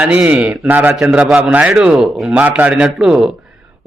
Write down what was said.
అని నారా చంద్రబాబు నాయుడు మాట్లాడినట్లు.